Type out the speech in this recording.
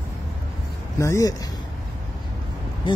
Not yet.